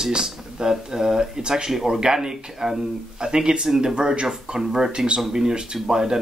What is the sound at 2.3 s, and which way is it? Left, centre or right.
Speech, centre.